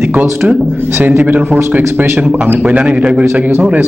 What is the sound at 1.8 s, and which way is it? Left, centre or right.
Speech, right.